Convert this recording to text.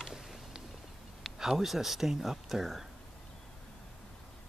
How is that staying up there?